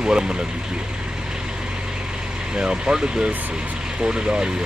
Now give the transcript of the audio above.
What I'm going to be doing. Now, part of this is recorded audio.